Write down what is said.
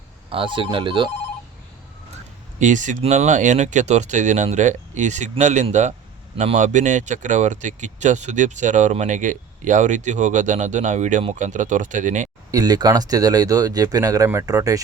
ಆ ಸಿಗ್ನಲ್ ಇದು. ಈ ಸಿಗ್ನಲ್ನ ಏನಕ್ಕೆ ತೋರಿಸ್ತಾ ಇದ್ದೀನಿ ಅಂದರೆ, ಈ ಸಿಗ್ನಲ್ಲಿಂದ ನಮ್ಮ ಅಭಿನಯ ಚಕ್ರವರ್ತಿ ಕಿಚ್ಚ ಸುದೀಪ್ ಸರ್ ಅವ್ರ ಮನೆಗೆ ಯಾವ ರೀತಿ ಹೋಗೋದು ಅನ್ನೋದು ನಾವು ವಿಡಿಯೋ ಮುಖಾಂತರ ತೋರಿಸ್ತಾ ಇದ್ದೀನಿ. ಇಲ್ಲಿ ಕಾಣಿಸ್ತಿದೆಯಲ್ಲ, ಇದು JP Nagar metro station.